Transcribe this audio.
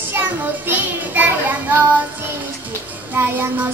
Tia no tir, daia no.